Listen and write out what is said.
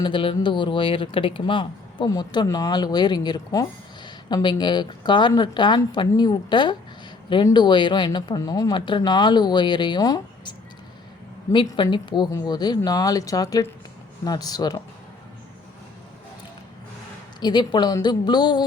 இதுலேருந்து ஒரு ஒயர் கிடைக்குமா? இப்போ மொத்தம் 4 ஒயர் இங்கே இருக்கும். நம்ம இங்கே கார்னர் டேர்ன் பண்ணி விட்ட 2 ஒயரும் என்ன பண்ணும், மற்ற 4 ஒயரையும் மீட் பண்ணி போகும்போது 4 சாக்லேட் நட்ஸ் வரும். இதே போல் வந்து ப்ளூவும்.